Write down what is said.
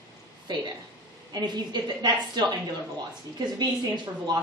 theta. And if that's still angular velocity, because v stands for velocity.